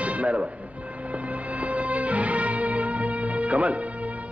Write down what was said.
மேல வா. கமல்.